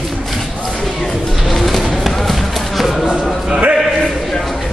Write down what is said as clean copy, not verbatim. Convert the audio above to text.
Break.